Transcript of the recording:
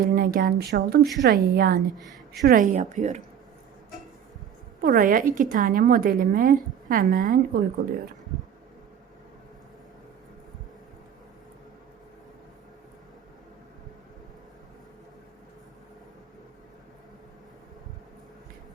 Modeline gelmiş oldum. Şurayı, yani şurayı yapıyorum. Buraya iki tane modelimi hemen uyguluyorum.